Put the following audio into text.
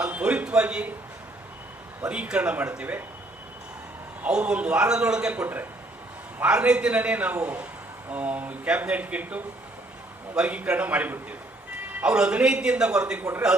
ತ್ವರಿತವಾಗಿ ವರ್ಗೀಕರಣ ಮಾಡ್ತೇವೆ. ಅವರು ಒಂದು ವಾರದೊಳಗೆ ಕೊಟ್ಟರೆ ಮಾರನೇ ದಿನವೇ ನಾವು ಕ್ಯಾಬಿನೆಟ್ಗಿಟ್ಟು ವರ್ಗೀಕರಣ ಮಾಡಿಬಿಡ್ತೀವಿ. ಅವರು 15 ದಿನದ ವರದಿ ಕೊಟ್ಟರೆ.